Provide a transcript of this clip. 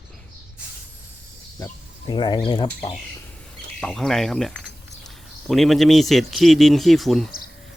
แบบแรงๆเลยครับ เป่า เป่าข้างในครับเนี่ย พวกนี้มันจะมีเศษขี้ดินขี้ฝุ่น